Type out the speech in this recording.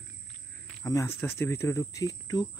আমি আস্তে আস্তে ভিতরে ঢুকছি, একটু।